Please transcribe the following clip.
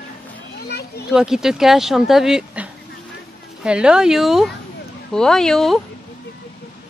Toi qui te caches, on t'a vu. Hello you. Who are you?